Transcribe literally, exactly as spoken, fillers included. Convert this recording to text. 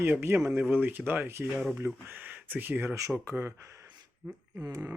Об'єми невеликі, да, які я роблю цих іграшок. Е, м,